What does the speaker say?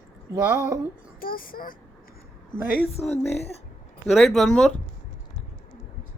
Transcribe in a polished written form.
Wow. Nice ಮಗನೇ. Right, one more.